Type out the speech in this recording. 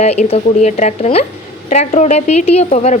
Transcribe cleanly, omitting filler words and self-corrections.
இருக்கக்கூடிய டிராக்டருங்க. டிராக்டரோட PTO power.